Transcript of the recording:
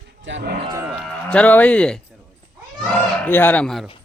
4 મહિના ચરવા. ચરવા વહી જાય એ હારામાં હારું.